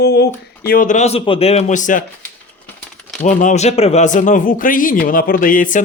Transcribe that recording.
І одразу подивимося. Вона вже привезена в Україні. Вона продається.